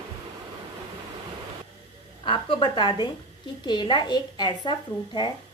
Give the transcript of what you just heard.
आपको बता दें कि केला एक ऐसा फ्रूट है।